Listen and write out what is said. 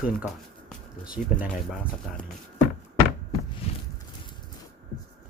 คืนก่อน ดูซิเป็นยังไงบ้างสัปดาห์นี้